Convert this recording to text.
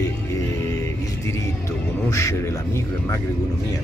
Il diritto, conoscere la micro e macroeconomia.